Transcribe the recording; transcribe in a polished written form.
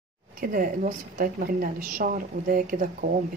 كده الوصفة بتاعتنا للشعر، وده كده القوام.